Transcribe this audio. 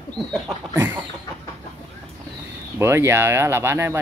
Bữa giờ á là bà nói bà.